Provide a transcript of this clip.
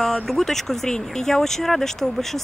другую точку зрения. И я очень рада, что у большинства